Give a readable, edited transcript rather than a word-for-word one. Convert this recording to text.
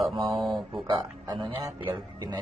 Mau buka anunya tinggal gini.